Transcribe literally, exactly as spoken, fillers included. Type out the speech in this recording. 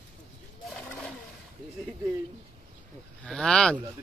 Yan.